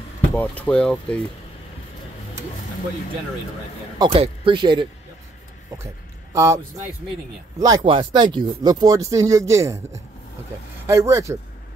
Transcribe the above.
Bought 12. They. I put your generator right there. Okay, appreciate it. Yep. Okay. It was nice meeting you. Likewise, thank you. Look forward to seeing you again. Okay. Hey, Richard.